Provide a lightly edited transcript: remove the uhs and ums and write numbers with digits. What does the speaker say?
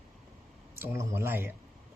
ตรงหัวไหล่อะ